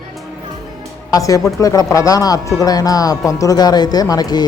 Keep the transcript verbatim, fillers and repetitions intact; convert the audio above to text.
కాసేపట్లో ఇక్కడ ప్రధాన అర్చకుడైన పంతులు గారు అయితే మనకి.